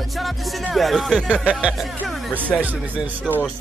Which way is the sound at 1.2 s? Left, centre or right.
Centre.